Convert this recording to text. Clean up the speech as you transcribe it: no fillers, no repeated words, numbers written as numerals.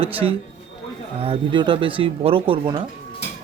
করছি। আর ভিডিওটা বেশি বড় করব না।